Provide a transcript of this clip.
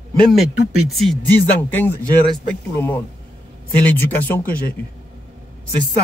Même mes tout petits, 10 ans, 15 ans, je respecte tout le monde. C'est l'éducation que j'ai eue. C'est ça.